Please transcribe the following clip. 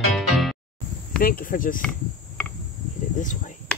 I think if I just hit it this way.